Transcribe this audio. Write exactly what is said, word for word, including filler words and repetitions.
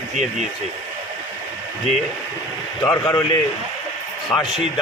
দিয়ে দিয়েছে যে দরকার হলে ফাঁসি।